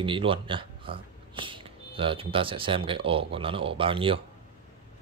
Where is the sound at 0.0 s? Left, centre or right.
Centre.